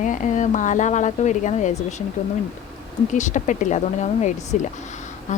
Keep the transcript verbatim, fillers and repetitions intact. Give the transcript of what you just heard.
മാല വളയൊക്കെ മേടിക്കാമെന്ന് വിചാരിച്ചു. പക്ഷെ എനിക്കൊന്നും എനിക്ക് ഇഷ്ടപ്പെട്ടില്ല, അതുകൊണ്ട് ഞാനൊന്നും മേടിച്ചില്ല.